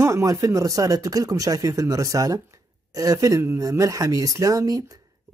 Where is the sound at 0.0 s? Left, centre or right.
Right.